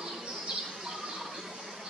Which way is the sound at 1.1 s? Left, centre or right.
Centre.